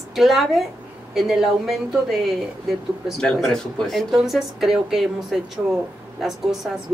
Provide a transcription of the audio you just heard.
Clave en el aumento de tu presupuesto. Del presupuesto. Entonces creo que hemos hecho las cosas.